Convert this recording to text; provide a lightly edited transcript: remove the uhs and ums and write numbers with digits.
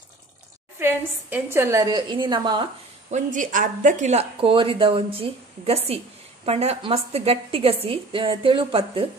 Friends ಎಂಚೊಲ್ಲರು ಇನಿ ನಮ್ಮ ಒಂಜಿ ಅರ್ಧ ಕಿಲ ಕೋರಿದ ಒಂಜಿ ಗಸಿ ಪಂಡ ಮಸ್ತ್ ಗಟ್ಟಿ ಗಸಿ ತೆಳುಪತ್ತು.